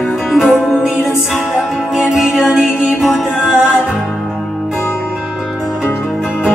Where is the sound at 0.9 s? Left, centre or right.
Left.